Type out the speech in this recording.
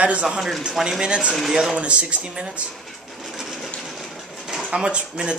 That is 120 minutes and the other one is 60 minutes. How much minutes?